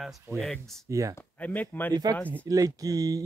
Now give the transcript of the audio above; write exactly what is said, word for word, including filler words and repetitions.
Yeah. For eggs. Yeah. I make money In fact, fast. Like.